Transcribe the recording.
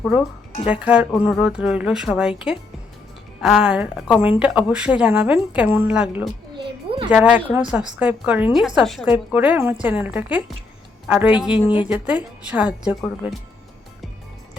পুরো দেখার অনুরোধ রইল সবাইকে। আর কমেন্টে অবশ্যই জানাবেন কেমন লাগলো। যারা এখনও সাবস্ক্রাইব করেনি, সাবস্ক্রাইব করে আমার চ্যানেলটাকে আরও এগিয়ে নিয়ে যেতে সাহায্য করবেন।